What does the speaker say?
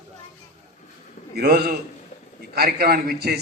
ఈరోజు ఈ కార్యక్రమానికి విచ్చేసి.